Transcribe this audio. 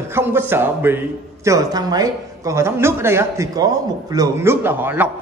Không có sợ bị chờ thang máy. Còn hệ thống nước ở đây á, thì có một lượng nước là họ lọc.